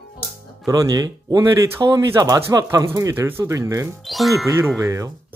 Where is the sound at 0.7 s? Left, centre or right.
Right.